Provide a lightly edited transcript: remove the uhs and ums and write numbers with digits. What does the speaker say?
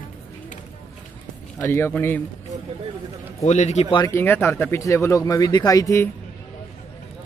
और ये अपनी कॉलेज की पार्किंग है, थारे पिछले व्लॉग में भी दिखाई थी।